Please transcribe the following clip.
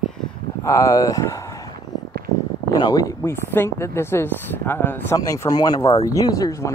You know, we think that this is something from one of our users, one